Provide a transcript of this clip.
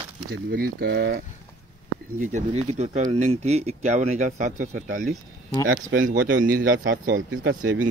जनवरी का, ये जनवरी की टोटल अर्निंग थी 51,747, एक्सपेंस हुआ था 19,738 का, सेविंग।